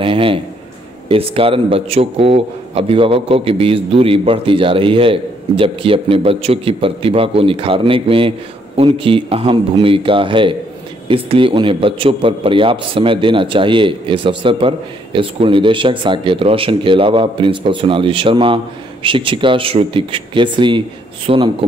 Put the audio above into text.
रहे हैं। इस कारण बच्चों को अभिभावकों के बीच दूरी बढ़ती जा रही है, जबकि अपने बच्चों की प्रतिभा को निखारने में उनकी अहम भूमिका है, इसलिए उन्हें बच्चों पर पर्याप्त समय देना चाहिए। इस अवसर पर स्कूल निदेशक साकेत रोशन के अलावा प्रिंसिपल सोनाली शर्मा, शिक्षिका श्रुति केसरी, सोनम।